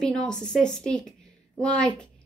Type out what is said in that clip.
Be narcissistic. Like,